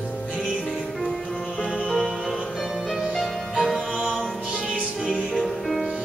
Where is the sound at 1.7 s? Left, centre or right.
Centre.